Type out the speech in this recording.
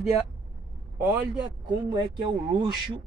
Olha como é que é o luxo.